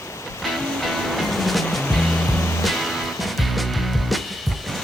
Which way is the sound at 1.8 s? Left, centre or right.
Centre.